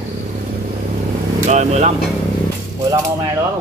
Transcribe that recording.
Rồi 15. 15 hôm nay đó.